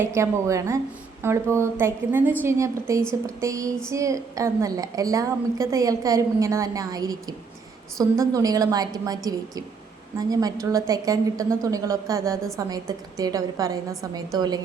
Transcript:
തയ്ക്കാൻ പോവുകയാണ്. നമ്മളിപ്പോൾ തയ്ക്കുന്നതെന്ന് വെച്ച് കഴിഞ്ഞാൽ പ്രത്യേകിച്ച് പ്രത്യേകിച്ച് എന്നല്ല, മിക്ക തയ്യൽക്കാരും ഇങ്ങനെ തന്നെ ആയിരിക്കും. സ്വന്തം തുണികൾ മാറ്റി മാറ്റി വയ്ക്കും. എന്നാൽ മറ്റുള്ള തയ്ക്കാൻ കിട്ടുന്ന തുണികളൊക്കെ അതാത് സമയത്ത് കൃത്യമായിട്ട് അവർ പറയുന്ന സമയത്തോ അല്ലെങ്കിൽ.